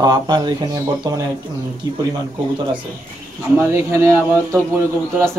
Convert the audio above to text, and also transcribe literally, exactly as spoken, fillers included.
আপনার এখানে বর্তমানে কি পরিমাণ কবুতর আছে? আমার এখানে আপাতত কবুতর আছে।